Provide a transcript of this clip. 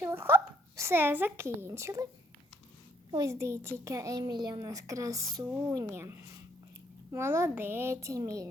Хоп, все, закінчили. Ось дивіться, яка Емілія у нас красуня. Молодець, Емілія.